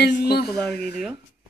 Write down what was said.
Elma. Kokular geliyor.